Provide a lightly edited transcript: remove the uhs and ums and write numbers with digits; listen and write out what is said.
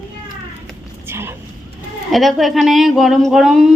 চলো, এ দেখো এখানে গরম গরম।